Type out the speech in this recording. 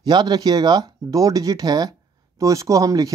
याद रखिएगा 2 डिजिट है तो इसको हम लिखें।